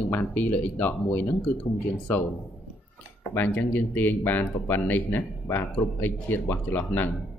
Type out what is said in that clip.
យើងបាន2លើ x ដក1ហ្នឹងគឺធំជាង0បាទអញ្ចឹងយើងទាញបានប៉ុណ្ណេះណាបាទគ្រប់ x ជារបស់ចន្លោះហ្នឹង។